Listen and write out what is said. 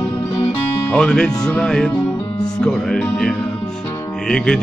Он ведь знает, скоро ль нет и где.